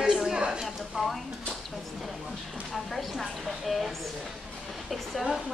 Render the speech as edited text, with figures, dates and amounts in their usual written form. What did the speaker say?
We have the following announcements today. Our first announcement is external.